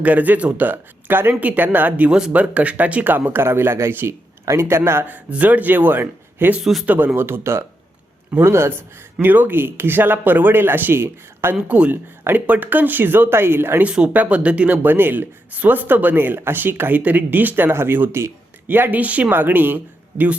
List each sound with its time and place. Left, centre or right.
0.0 s speech: centre
6.6 s speech: centre
6.8 s a man's voice: right
11.7 s speech: centre
13.8 s speech: centre